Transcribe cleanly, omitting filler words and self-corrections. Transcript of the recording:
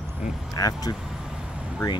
After green.